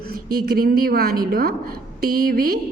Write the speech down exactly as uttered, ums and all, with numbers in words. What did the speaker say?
ఈ క్రింది వానిలో టీవీ.